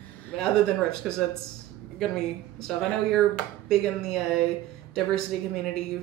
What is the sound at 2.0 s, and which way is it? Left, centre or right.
Speech, centre.